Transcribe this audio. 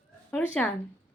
Arushan.